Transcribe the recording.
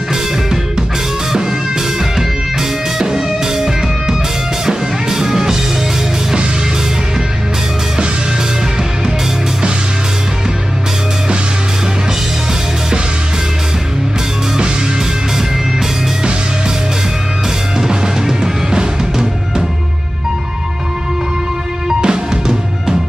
(no speech)